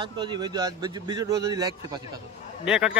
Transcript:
તો હજી વૈદ્યો, આજ બીજો ડોઝ હજી લાગશે પાછી પાછો. બે કટકા.